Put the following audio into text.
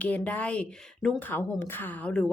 กณฑ์ได้นุ่งขาวห่มขาวหรือ